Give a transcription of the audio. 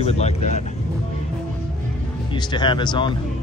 He would like that. He used to have his own.